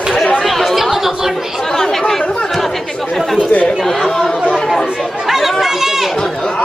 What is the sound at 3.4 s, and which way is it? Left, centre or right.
Chatter, left.